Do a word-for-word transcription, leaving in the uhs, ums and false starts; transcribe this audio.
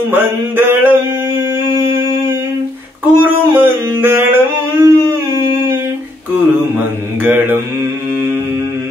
ಮಂಗಳಂ ಕುರು ಮಂಗಳಂ ಕುರು ಮಂಗಳಂ.